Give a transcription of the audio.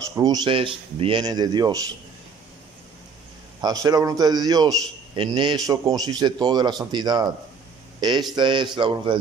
Cruces vienen de Dios. Hacer la voluntad de Dios, en eso consiste toda la santidad. Esta es la voluntad de